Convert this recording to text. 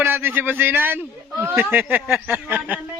Natin si Businan. Oo.